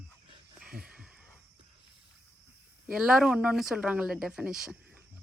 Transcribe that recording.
எல்லாரும் ஒன்று ஒன்று சொல்கிறாங்கல்ல டெஃபினேஷன்.